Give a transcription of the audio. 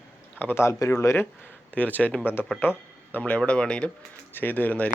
അപ്പോൾ താല്പര്യമുള്ളവർ തീർച്ചയായിട്ടും ബന്ധപ്പെട്ടോ, നമ്മൾ എവിടെ വേണമെങ്കിലും ചെയ്തു തരുന്നതായിരിക്കും.